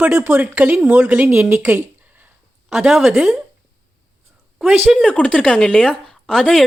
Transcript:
உட்படு பொருட்களின் மோல்களின் எண்ணிக்கை. அதாவது கொஷனில் கொடுத்துருக்காங்க இல்லையா, அதை.